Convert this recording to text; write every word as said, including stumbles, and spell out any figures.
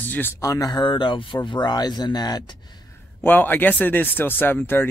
It's just unheard of for Verizon at, well, I guess it is still seven thirty.